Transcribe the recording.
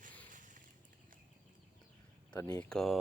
ตอนนี้ก็